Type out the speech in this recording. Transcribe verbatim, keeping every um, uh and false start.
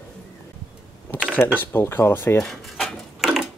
Let's take this pull core off here.